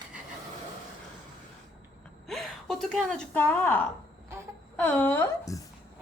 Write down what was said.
어떻게 안아줄까? 어?